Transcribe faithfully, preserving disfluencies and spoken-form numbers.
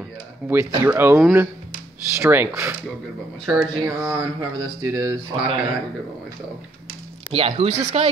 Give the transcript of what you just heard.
With your own strength. I feel good about myself. Charging on whoever this dude is. Hawkeye. I feel good about myself. Yeah, who's this guy?